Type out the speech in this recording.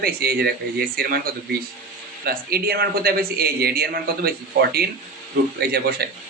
পেয়েছি? এই যে দেখো, এই যে এসি এর মান কত? 20। প্লাস এডি এর মান কোথায় পেয়েছি? এই যে এডি এর মান কত পেয়েছি? 14 রুট, এই যে বসাই।